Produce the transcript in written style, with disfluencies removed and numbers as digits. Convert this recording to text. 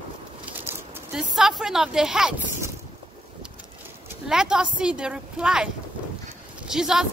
The suffering of the heart. Let us see the reply Jesus.